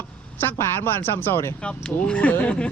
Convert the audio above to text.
ซักผ้าบ่อันซ้ำเศร้านี่ ครับ โอ้ย